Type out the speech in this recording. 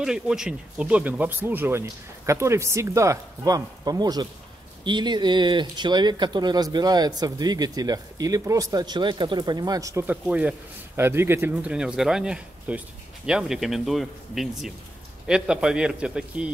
Который очень удобен в обслуживании, который всегда вам поможет. Или человек, который разбирается в двигателях, или просто человек, который понимает, что такое двигатель внутреннего сгорания. То есть я вам рекомендую бензин. Это, поверьте, такие.